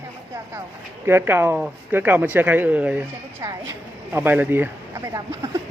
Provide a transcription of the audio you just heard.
เกลือเก่า เกลือเก่าเกลือเก่ามาเชียร์ใครเอ่ย เชียร์ลูกชาย เอาใบละดี เอาไปดำ